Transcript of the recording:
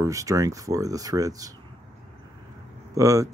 Strength for the threads. But